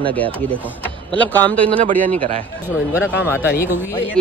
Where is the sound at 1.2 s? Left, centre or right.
Centre.